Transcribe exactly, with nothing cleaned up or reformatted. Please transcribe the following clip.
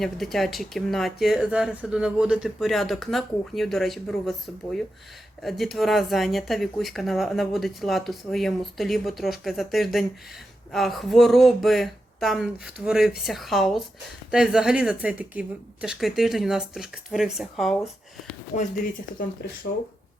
В дитячій кімнаті. Зараз іду наводити порядок на кухні. До речі, беру вас з собою. Дітвора зайнята, Вікуська наводить лад у своєму столі, бо трошки за тиждень хвороби там втворився хаос. Та й взагалі за цей такий тяжкий тиждень у нас трошки створився хаос. Ось дивіться, хто там прийшов.